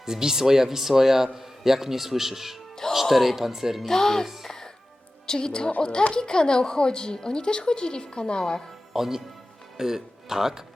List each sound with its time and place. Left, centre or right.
0.0 s a man's voice: centre
3.8 s speech: centre
4.4 s music: centre
5.2 s a woman's voice: left
8.9 s speech: centre